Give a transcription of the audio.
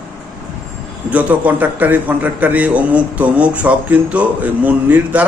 যত কন্ট্রাক্টারি ফন্ট্রাক্টারি অমুক তমুক সব কিন্তু মুন্নির দ্বারা।